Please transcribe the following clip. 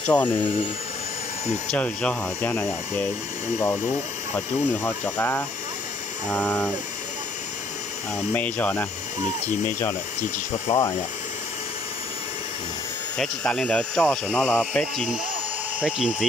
Roj nws tsawg zog thiab na yom, ces zoo nkaus lub qhov cub nws ho rov qab me zog na, nws ci me zog lawm, ci tsis tshua hlob yom. Thiab tsis tas li ntawd roj saum no los peb tsis ntxiv.